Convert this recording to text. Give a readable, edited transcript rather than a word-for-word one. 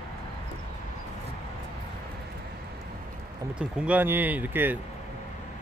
아무튼 공간이 이렇게.